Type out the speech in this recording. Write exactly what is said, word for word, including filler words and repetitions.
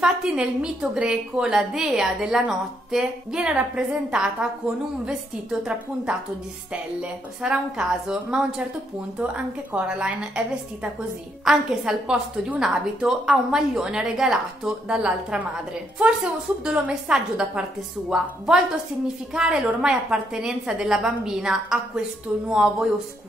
Infatti nel mito greco la dea della notte viene rappresentata con un vestito trapuntato di stelle. Sarà un caso, ma a un certo punto anche Coraline è vestita così, anche se al posto di un abito ha un maglione regalato dall'altra madre. Forse un subdolo messaggio da parte sua, volto a significare l'ormai appartenenza della bambina a questo nuovo e oscuro